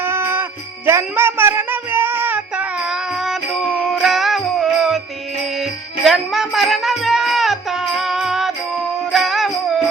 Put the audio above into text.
जन्म मरण व्यथा दूर होती, जन्म मरण व्यथा दूर.